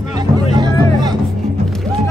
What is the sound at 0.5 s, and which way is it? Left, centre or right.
Music, centre.